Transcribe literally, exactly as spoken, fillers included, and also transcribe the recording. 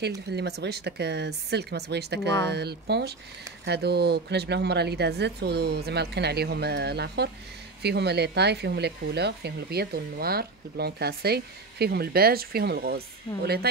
كاين اللي ما تبغيش داك السلك، ما تبغيش داك l'éponge. هادو كنا جبناهم المرة اللي دازت وزعما لقينا عليهم الآخر. فيهم les tailles، فيهم les couleurs، فيهم الأبيض وال noir، ال blanc cassé، فيهم الباج، فيهم ال rose و les tailles.